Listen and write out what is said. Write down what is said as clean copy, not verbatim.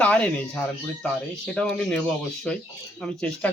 তারে নেই, সাহারানপুরের তারে, সেটাও আমি নেব অবশ্যই, আমি চেষ্টা।